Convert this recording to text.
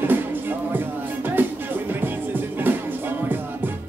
Oh my God. When the East is in the house. Oh my God.